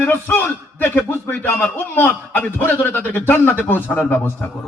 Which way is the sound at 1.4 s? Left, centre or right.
Left.